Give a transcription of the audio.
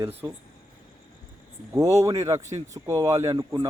తెలుసు. గోవుని రక్షించుకోవాలి అనుకున్న.